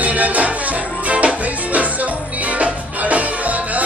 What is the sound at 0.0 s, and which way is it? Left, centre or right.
Music, right.